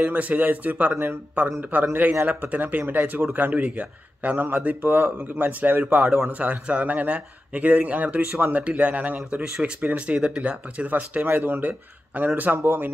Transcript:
Message അയച്ച് പറഞ്ഞു കഴിഞ്ഞാൽ അപ്പം തന്നെ പേയ്മെൻറ്റ് അയച്ച് കൊടുക്കാണ്ടിരിക്കുക. കാരണം അതിപ്പോൾ എനിക്ക് മനസ്സിലായ ഒരു പാഠമാണ്. സാധാരണ അങ്ങനെ എനിക്ക് അങ്ങനത്തെ ഒരു ഇഷ്യൂ വന്നിട്ടില്ല, ഞാൻ അങ്ങനത്തെ ഒരു ഇഷ്യൂ എക്സ്പീരിയൻസ് ചെയ്തിട്ടില്ല. പക്ഷേ ഇത് ഫസ്റ്റ് ടൈം ആയതുകൊണ്ട് അങ്ങനെ ഒരു സംഭവം.